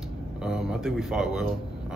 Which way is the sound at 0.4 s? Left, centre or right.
Centre.